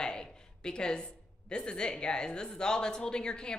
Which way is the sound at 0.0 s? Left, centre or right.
Centre.